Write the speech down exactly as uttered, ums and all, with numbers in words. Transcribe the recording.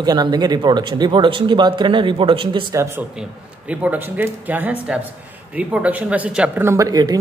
क्या नाम देंगे? रिप्रोडक्शन। रिप्रोडक्शन की बात करें ना, रिप्रोडक्शन के स्टेप्स होते हैं। रिप्रोडक्शन के क्या हैं स्टेप्स? रिप्रोडक्शन वैसे चैप्टर नंबर अठारह।